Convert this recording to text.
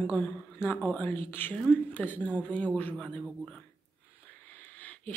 Go na OLX-ie. To jest nowy, nieużywany w ogóle.